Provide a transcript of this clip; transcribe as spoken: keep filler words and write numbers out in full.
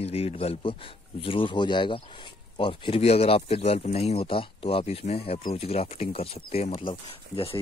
Redevelop ज़रूर हो जाएगा। और फिर भी अगर आपके डेवलप नहीं होता तो आप इसमें अप्रोच ग्राफ्टिंग कर सकते हैं। मतलब जैसे।